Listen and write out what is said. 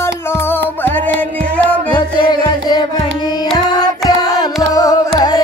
लो भर लियो घसे घसे भंगिया प्यालो भर।